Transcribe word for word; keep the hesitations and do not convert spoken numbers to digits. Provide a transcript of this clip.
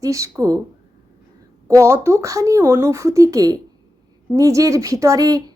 মস্তিষ্ক কতখানি অনুভূতিকে নিজের ভিতরে।